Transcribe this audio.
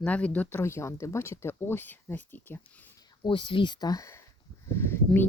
Навіть до троянди. Бачите, ось настільки. Ось віста.